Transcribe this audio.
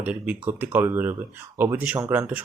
বিজ্ঞপ্তি কবে বেরোবে? ওবিসি সংক্রান্ত।